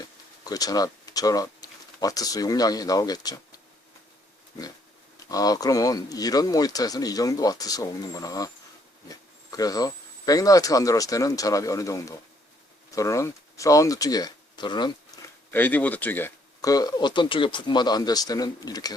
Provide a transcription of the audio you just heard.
그 전압 와트수 용량이 나오겠죠. 네. 아, 그러면 이런 모니터에서는 이 정도 와트수가 먹는구나. 예. 그래서 백라이트가 안 들어왔을 때는 전압이 어느 정도, 또는 사운드 쪽에, 또는 AD 보드 쪽에, 그 어떤 쪽에 부분마다 안 됐을 때는 이렇게.